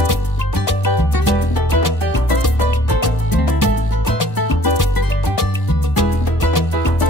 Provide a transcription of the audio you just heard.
(no speech)